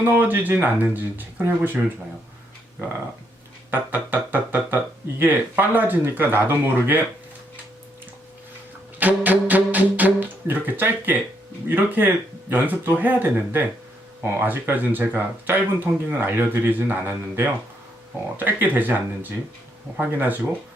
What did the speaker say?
끊어지진 않는지 체크를 해보시면 좋아요. 그러니까 따따따따따따 이게 빨라지니까 나도 모르게 이렇게 짧게 이렇게 연습도 해야 되는데 아직까지는 제가 짧은 tonguing은 알려드리진 않았는데요. 짧게 되지 않는지 확인하시고.